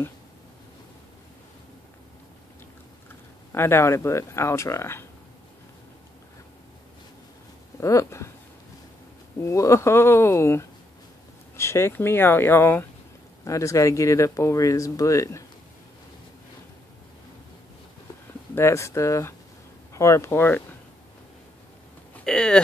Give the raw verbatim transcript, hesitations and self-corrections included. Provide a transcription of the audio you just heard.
I doubt it, but I'll try. Up. Whoa. Check me out, y'all. I just gotta get it up over his butt. That's the hard part. Ugh.